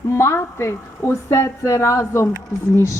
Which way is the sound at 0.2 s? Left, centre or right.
Left.